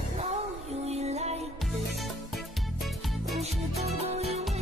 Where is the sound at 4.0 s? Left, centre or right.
Right.